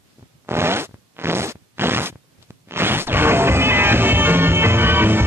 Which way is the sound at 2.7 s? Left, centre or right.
Right.